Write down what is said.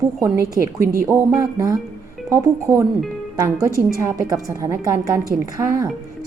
ผู้คนในเขตควินดิโอมากนัก เพราะผู้คนต่างก็ชินชาไปกับสถานการณ์การเข่นฆ่า